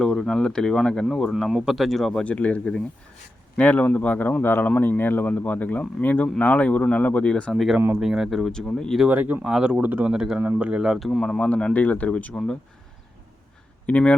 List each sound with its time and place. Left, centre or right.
0.0 s speech: centre
1.4 s speech: centre
2.1 s speech: left
4.4 s speech: left
7.5 s speech: centre
8.4 s speech: centre
9.0 s speech: right
9.4 s speech: centre
9.7 s speech: right
10.1 s speech: centre
11.0 s speech: centre
11.3 s speech: centre
11.7 s speech: left
13.8 s speech: left